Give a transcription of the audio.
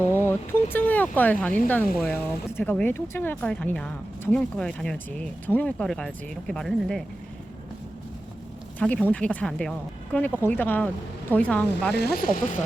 통증의학과에 다닌다는 거예요. 그래서 제가 왜 통증의학과에 다니냐, 정형외과에 다녀야지, 정형외과를 가야지 이렇게 말을 했는데 자기 병원 자기가 잘 안 돼요. 그러니까 거기다가 더 이상 말을 할 수가 없었어요.